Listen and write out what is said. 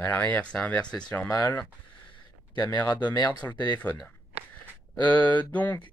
À l'arrière, c'est inversé, c'est normal. Caméra de merde sur le téléphone. Donc,